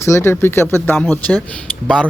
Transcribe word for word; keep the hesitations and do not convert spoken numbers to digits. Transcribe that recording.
সিলেটের পিক আপের দাম হচ্ছে বারো।